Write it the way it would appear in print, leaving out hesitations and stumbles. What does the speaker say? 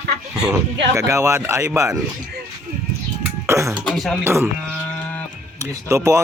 Kagawad Ivan. Ang sa kami na Ito po ang